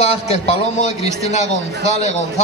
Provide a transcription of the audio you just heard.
Vázquez Palomo y Cristina González González.